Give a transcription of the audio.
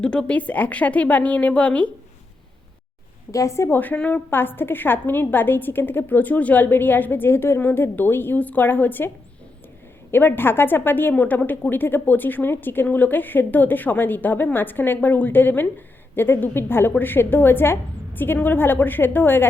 দুটো পিস একসাথেই বানিয়ে নেব আমি। গ্যাসে বসানোর 5 থেকে 7 মিনিট বাদেই চিকেন থেকে প্রচুর জল বেরিয়ে আসবে, যেহেতু এর মধ্যে দই ইউজ করা হয়েছে। এবার ঢাকা চাপা দিয়ে মোটামুটি 20 থেকে 25 মিনিট চিকেনগুলোকে সেদ্ধ হতে সময় দিতে হবে। মাঝখানে একবার উল্টে দেবেন যাতে দুপিট ভালো করে সেদ্ধ হয়ে যায়। চিকেনগুলো ভালো করে সেদ্ধ হয়ে গেছে।